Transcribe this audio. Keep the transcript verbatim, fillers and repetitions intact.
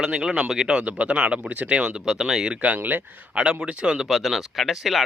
குழந்தைங்களும் நம்மக்கிட்ட வந்து பார்த்தோன்னா அடம் பிடிச்சிட்டே வந்து பார்த்தோன்னா இருக்காங்களே. அடம் பிடிச்சி வந்து பார்த்தோன்னா கடைசியில்.